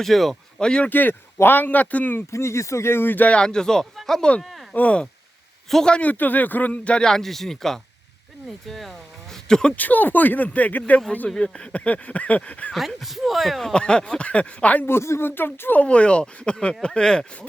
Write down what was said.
보세요. 이렇게 왕 같은 분위기 속에 의자에 앉아서 한번 소감이 어떠세요? 그런 자리에 앉으시니까. 끝내줘요. 좀 추워 보이는데 근데 모습이. 아니요. 안 추워요. 아니, 모습은 좀 추워 보여. 그래요? 예.